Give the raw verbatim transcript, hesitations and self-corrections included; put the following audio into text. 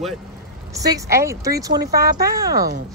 What? six eight, three twenty-five pounds.